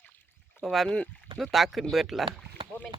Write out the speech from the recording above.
เพราะว่ามันหนูตักขึ้นเบิดล่ะ บ่แม่น